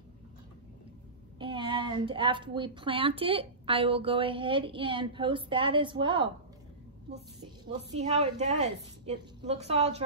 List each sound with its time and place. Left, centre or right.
1.4 s a woman's voice: centre
7.9 s a woman's voice: right